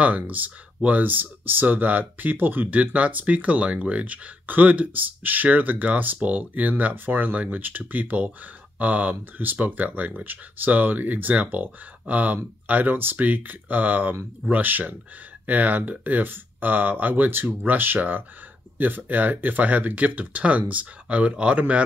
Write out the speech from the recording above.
Tongues was so that people who did not speak a language could share the gospel in that foreign language to people who spoke that language. So, example, I don't speak Russian, and if I went to Russia, if I had the gift of tongues, I would automatically